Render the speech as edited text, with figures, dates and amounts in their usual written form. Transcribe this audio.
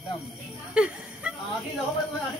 आखिर।